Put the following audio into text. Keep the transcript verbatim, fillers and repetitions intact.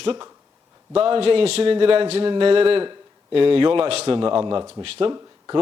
Daha önce insülin direncinin nelere yol açtığını anlatmıştım.